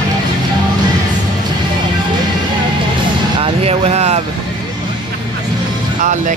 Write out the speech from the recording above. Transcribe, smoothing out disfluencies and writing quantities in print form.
And here we have Alex.